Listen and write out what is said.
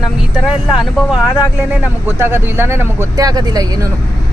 ನಮ್ಗೆ ಈ ಥರ ಎಲ್ಲ ಅನುಭವ ಆದಾಗ್ಲೇ ನಮಗೆ ಗೊತ್ತಾಗೋದು, ಇಲ್ಲಾಂದ್ರೆ ನಮಗೆ ಗೊತ್ತೇ ಆಗೋದಿಲ್ಲ ಏನೂ.